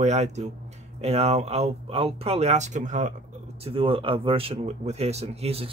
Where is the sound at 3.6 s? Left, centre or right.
Right.